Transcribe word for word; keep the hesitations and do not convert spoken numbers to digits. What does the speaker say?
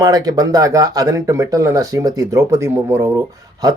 ಮಾಡೋಕ್ಕೆ ಬಂದಾಗ ಹದಿನೆಂಟು ಮೆಟ್ಟಲನ್ನು ಶ್ರೀಮತಿ ದ್ರೌಪದಿ ಮುರ್ಮುರವರು.